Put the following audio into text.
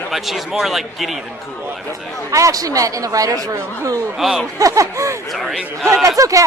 But she's more like giddy than cool, I would say. I actually meant in the writer's room. Who? Oh, sorry. That's okay.